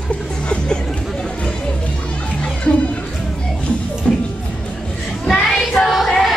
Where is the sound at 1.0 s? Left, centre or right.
Centre.